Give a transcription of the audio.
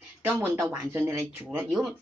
咁換到環境你嚟做咯。如果。